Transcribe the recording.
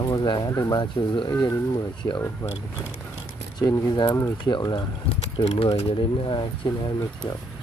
Có giá từ 3,5 triệu cho đến 10 triệu và trên cái giá 10 triệu là từ 10 cho đến trên 20 triệu.